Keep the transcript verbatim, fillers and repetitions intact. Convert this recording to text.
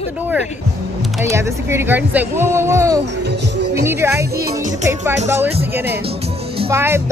The door. And yeah, the security guard, he's like, whoa, whoa, whoa. We need your I D and you need to pay five dollars to get in. Five.